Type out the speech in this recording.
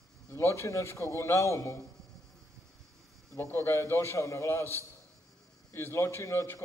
Zločinačkog u naumu zbog koga je došao na vlast i zločinačkog.